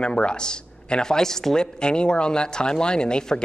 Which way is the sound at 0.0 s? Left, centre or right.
Centre.